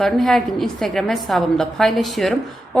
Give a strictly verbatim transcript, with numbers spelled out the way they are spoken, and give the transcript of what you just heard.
Her gün Instagram hesabımda paylaşıyorum.